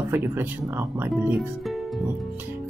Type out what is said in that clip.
Perfect reflection of my beliefs.